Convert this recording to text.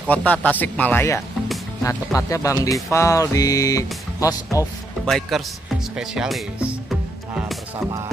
Kota Tasikmalaya. Nah, tepatnya Bang Dival di House of Bikers Specialist. Nah, bersama